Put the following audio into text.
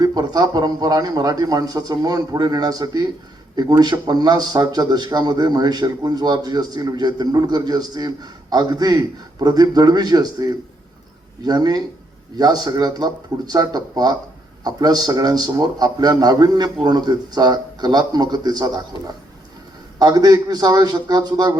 प्रथा, परंपरा आणि मराठी माणसाचं मन पुढे नेण्यासाठी 1950-60च्या दशकामध्ये महेश एलकुंचवारजी असतील, विजय तेंडुलकरजी असतील, अगदी प्रदीप दळवीजी असतील, यांनी या सगळ्यातला पुढचा टप्पा आपल्या सगळ्यांसमोर आपल्या नाविन्यपूर्णतेचा, कलात्मकतेचा दाखवला. अगदी 21व्या शतकात सुद्धा.